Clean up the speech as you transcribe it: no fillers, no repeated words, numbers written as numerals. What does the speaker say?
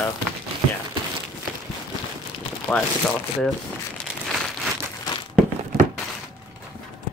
Yeah. Get the plastic off of this.